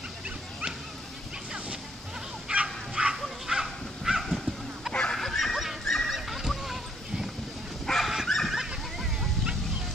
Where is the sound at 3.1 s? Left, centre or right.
Centre.